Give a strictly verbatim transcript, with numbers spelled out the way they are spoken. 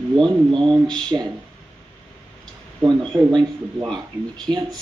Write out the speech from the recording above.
One long shed going the whole length of the block, and you can't.